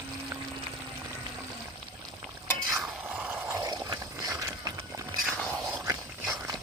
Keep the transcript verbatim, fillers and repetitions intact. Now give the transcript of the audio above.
(no speech)